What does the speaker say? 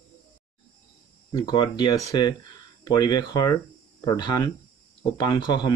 গত দি আছে পৰিৱেশৰ প্ৰধান উপাংশসমূহ।